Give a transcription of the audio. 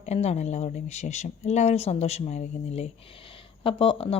എന്താണ് എല്ലാവരുടെയും വിശേഷം? എല്ലാവരും സന്തോഷമായിരിക്കുന്നില്ലേ? അപ്പോൾ.